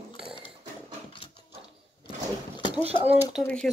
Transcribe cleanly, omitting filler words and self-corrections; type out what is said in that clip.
Proszę along to ich.